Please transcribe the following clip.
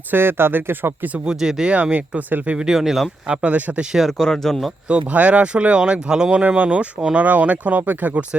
তাদেরকে সবকিছু বুঝিয়ে দিয়ে আমি একটু সেলফি ভিডিও নিলাম আপনাদের সাথে শেয়ার করার জন্য। তো ভাইয়েরা আসলে অনেক ভালো মনের মানুষ, ওনারা অনেকক্ষণ অপেক্ষা করছে।